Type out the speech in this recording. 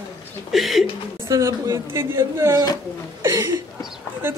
Sala boye te, Diana.